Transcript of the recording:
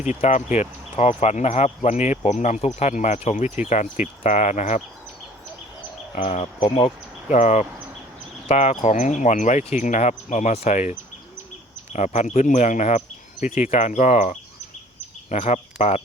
ติดตามเพจทอฝันนะครับ วันนี้ผมนำทุกท่านมาชมวิธีการติดตานะครับ ผมเอา ตาของหม่อนไวท์คิงนะครับเอามาใส่ พันธุ์พื้นเมืองนะครับ วิธีการก็ นะครับปาด